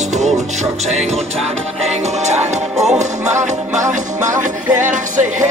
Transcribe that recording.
Full of trucks, hang on tight, hang on tight. Oh my, my, my, and I say, hey.